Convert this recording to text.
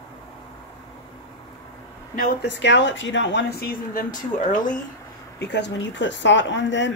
Now with the scallops, you don't want to season them too early, because when you put salt on them,